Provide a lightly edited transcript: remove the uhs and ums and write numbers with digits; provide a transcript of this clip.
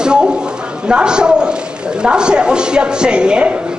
Nasze oświadczenie.